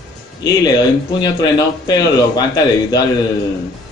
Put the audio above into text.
Y le doy un puño trueno, pero lo aguanta debido al...